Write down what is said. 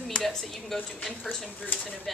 Meetups that you can go to, in-person groups and events.